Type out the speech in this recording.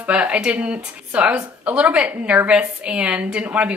But I didn't. So I was a little bit nervous and didn't want to be